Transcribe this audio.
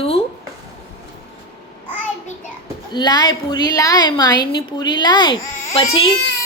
લાય પૂરી લાય, માહીની પૂરી લાય. પછી.